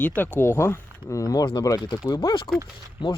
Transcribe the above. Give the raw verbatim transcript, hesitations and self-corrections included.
І такого. М, Можна брати і таку бешку, можна.